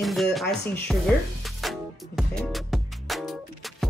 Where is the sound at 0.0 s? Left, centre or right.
Centre.